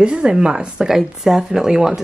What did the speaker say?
This is a must. Like, I definitely want to